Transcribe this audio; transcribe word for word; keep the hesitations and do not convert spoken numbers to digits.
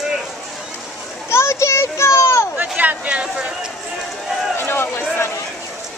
Go, Jared, go! Good job, Jennifer. I know it was sunny.